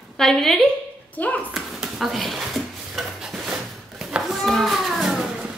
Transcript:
Are you ready? Yes. Okay. Wow.